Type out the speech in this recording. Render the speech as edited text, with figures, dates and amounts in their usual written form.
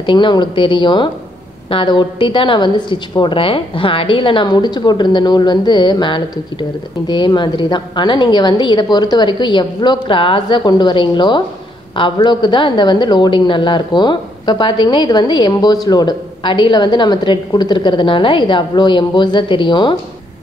பார்த்திங்கன்னா உங்களுக்கு தெரியும், நான் அதை ஒட்டி தான் நான் வந்து ஸ்டிச் போடுறேன். அடியில் நான் முடிச்சு போட்டிருந்த நூல் வந்து மேலே தூக்கிட்டு வருது. இதே மாதிரி தான். ஆனால் நீங்கள் வந்து இதை பொறுத்த வரைக்கும் எவ்வளோ கிராஸாக கொண்டு வரீங்களோ அவ்வளோக்கு தான் இந்த வந்து லோடிங் நல்லாயிருக்கும். இப்போ பார்த்தீங்கன்னா இது வந்து எம்போஸ் லோடு. அடியில் வந்து நம்ம த்ரெட் கொடுத்துருக்கிறதுனால இது அவ்வளோ எம்போஸாக தெரியும்.